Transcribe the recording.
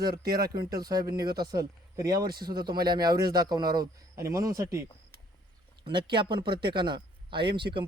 जर 13 quintal soybean निघत असेल तर यावर्षीसुद्धा तुम्हाला आम्ही ॲव्हरेज दाखवणार आहोत. आणि म्हणूनसाठी नक्की आपण प्रत्येकानं IMC.